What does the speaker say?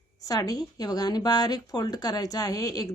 साडी. हे बघा, आणि बारीक फोल्ड करायचा आहे. एक.